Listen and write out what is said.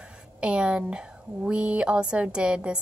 And we also did this